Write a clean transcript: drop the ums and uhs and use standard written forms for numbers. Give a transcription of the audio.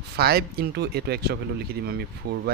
5 into এইটো এক্সৰ ভেলু লিখি দিম আমি 4 বাই।